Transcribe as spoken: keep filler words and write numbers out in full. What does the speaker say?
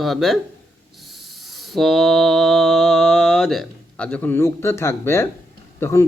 হবে সদ। আর যখন নুক্তা থাকবে তখন।